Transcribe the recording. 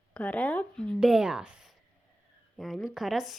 Kara beyaz. Yani kara.